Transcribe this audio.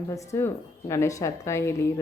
First Ganesha ಹತ್ರ ಎಳಿ.